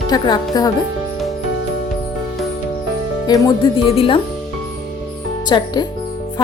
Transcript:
ঠিকঠাক রাখতে হবে। এর মধ্যে দিয়ে দিলাম 4টে।